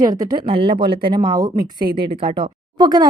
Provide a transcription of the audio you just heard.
ചേർത്തിട്ട് നല്ല പോലെ തന്നെ മാവ് മിക്സ് ചെയ്തെടുക്കാം കേട്ടോ. ഉപ്പൊക്കെ.